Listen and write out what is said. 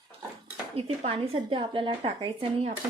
इथे पाणी सध्या आपल्याला टाकायचं नाही, आपण.